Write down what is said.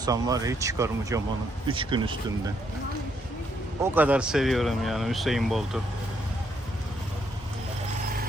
Var ya hiç çıkarmayacağım onu. 3 gün üstünde. O kadar seviyorum yani Hüseyin Bolt'u.